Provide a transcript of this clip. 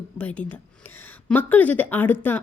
ಭಯದಿಂದ. ಮಕ್ಕಳ ಜೊತೆ ಆಡುತ್ತಾ.